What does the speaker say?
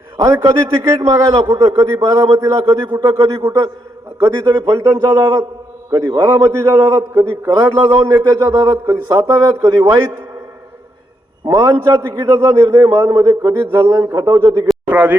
आणि कधी तिकीट मागायला कुठं, कधी बारामतीला, कधी कुठं, कधी कुठं, कधीतरी फलटणच्या दारात, कधी बारामतीच्या दारात, कधी कराडला जाऊन नेत्याच्या दारात, कधी साताऱ्यात, कधी वाईत. मानच्या तिकिटाचा निर्णय मानमध्ये कधीच झाला नाही आणि खटावच्या तिकीट.